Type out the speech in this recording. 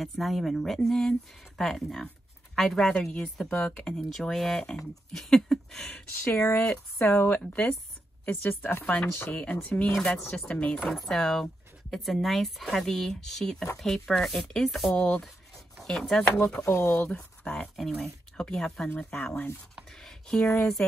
It's not even written in, but no, I'd rather use the book and enjoy it and share it. So this is just a fun sheet, and to me, that's just amazing. So it's a nice heavy sheet of paper. It is old. It does look old, but anyway, hope you have fun with that one. Here is